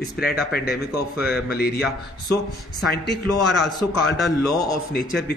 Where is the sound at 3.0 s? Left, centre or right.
Left.